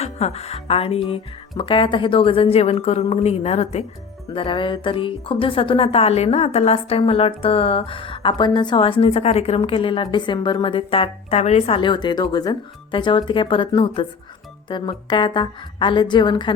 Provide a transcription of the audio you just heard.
हां, आणि मग काय आता हे दोघंजण जेवण करून मग निघणार होते. जरा वेळ तरी खूप दिवसातून आता आले ना. आता लास्ट टाईम मला वाटतं आपण सवासणीचा कार्यक्रम केलेला डिसेंबरमध्ये, त्यावेळेस आले होते दोघंजण. त्याच्यावरती काय परत नव्हतंच. तर मग काय आता आले जेवण खाण.